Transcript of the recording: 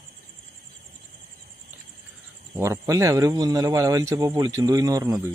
ഉറപ്പല്ലേ അവര് ഇന്നലെ വല വലിച്ചപ്പോ പൊളിച്ചുകൊണ്ട് പോയിന്ന് പറഞ്ഞത്.